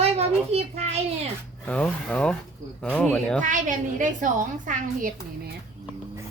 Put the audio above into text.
ยบ่มีคลิปถ่ายเนี่ย เอาเอาเอาบัดนี้เอา ถ่ายแบบนี้ได้สองสั่งเห็ดนี่แหม่